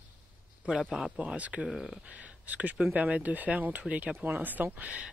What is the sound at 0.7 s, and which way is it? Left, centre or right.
Speech, centre.